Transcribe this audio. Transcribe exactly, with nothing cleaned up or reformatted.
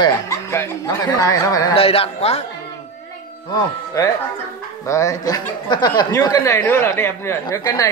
Nó phải thế này, nó phải thế này. Đầy đặn quá. Đúng không? Đấy. Đấy. Như cái này nữa là đẹp nhỉ, như cái này.